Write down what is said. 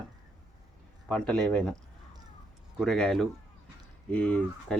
పంటలు ఏవైనా కూరగాయలు ఈ.